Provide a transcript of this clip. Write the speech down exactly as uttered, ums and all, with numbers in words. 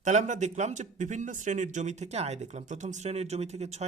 তাহলে আমরা দেখলাম যে বিভিন্ন শ্রেণীর জমি থেকে আয় দেখলাম। প্রথম শ্রেণীর জমি থেকে ছয়।